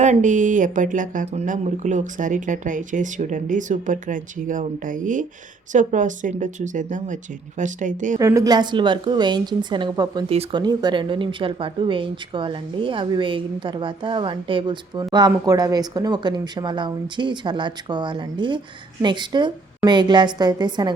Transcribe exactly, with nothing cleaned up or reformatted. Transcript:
అండి, ఎప్పట్లా కాకుండా మురుకులు ఒకసారి ఇట్లా ట్రై చేసి చూడండి, సూపర్ క్రంచీగా ఉంటాయి. సో ప్రాసెస్ ఏంటో చూసేద్దాం, వచ్చేయండి. ఫస్ట్ అయితే రెండు గ్లాసుల వరకు వేయించిన శనగపప్పును తీసుకొని ఒక రెండు నిమిషాల పాటు వేయించుకోవాలండి. అవి వేగిన తర్వాత one table spoon వాము కూడా వేసుకొని ఒక నిమిషం అలా ఉంచి చల్లార్చుకోవాలండి. నెక్స్ట్ ఏ గ్లాస్తో అయితే శనగ.